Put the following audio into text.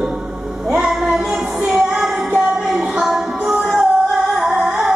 يا ما نفسي اركب الحنطور.